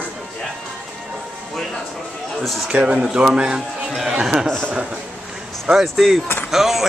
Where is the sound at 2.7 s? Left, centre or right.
Right.